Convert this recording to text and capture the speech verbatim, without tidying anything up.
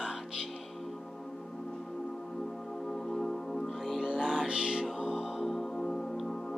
Pace. Rilascio.